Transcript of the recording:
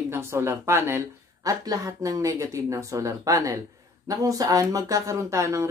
Ng solar panel at lahat ng negative ng solar panel na kung saan magkakaroon tayo ng